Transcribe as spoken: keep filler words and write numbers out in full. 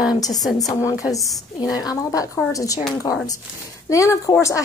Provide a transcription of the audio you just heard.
Um, to send someone, because, you know, I'm all about cards and sharing cards. Then, of course, I